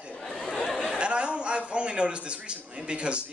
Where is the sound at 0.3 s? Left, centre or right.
Centre.